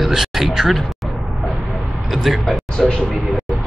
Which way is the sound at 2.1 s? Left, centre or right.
Centre.